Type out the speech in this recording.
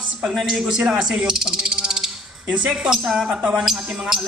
Pag naligo sila kasi yung pag may mga insekto sa katawan ng ating mga